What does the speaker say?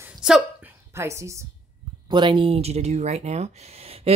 So, Pisces, what I need you to do right now